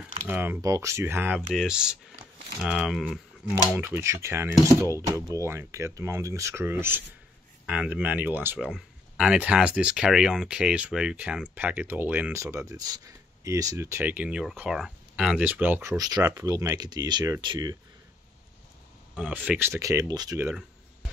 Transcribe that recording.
Box you have this mount which you can install to a wall, and you get the mounting screws and the manual as well. And it has this carry-on case where you can pack it all in so that it's easy to take in your car. And this Velcro strap will make it easier to fix the cables together.